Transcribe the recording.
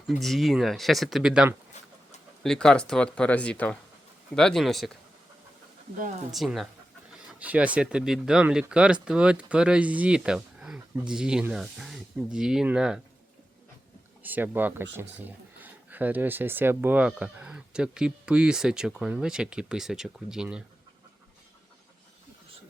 Діна, сейчас я тобі дам лекарство от паразитов. Да, Динусик? Да. Дина. Сейчас я тобі дам лекарство от паразитов. Дина, Дина. Собака ты моя. Хороша собака. Такий писочок он. Бачиш, який писочок у Діни.